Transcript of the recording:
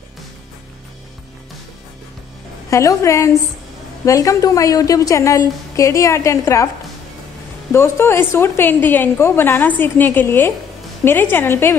Hello friends, welcome to my YouTube channel KD art and craft. दोस्तों, इस suit paint design को बनाना सीखने के लिए मेरे चैनल पे।